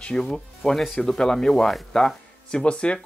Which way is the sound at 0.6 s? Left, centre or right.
Centre.